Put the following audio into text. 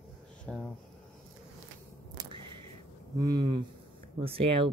So, we'll see how